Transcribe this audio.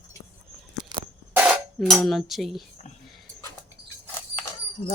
నూనె వచ్చి.